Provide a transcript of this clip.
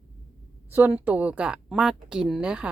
ส่วนตัวก็มักกินเด้อค่ะ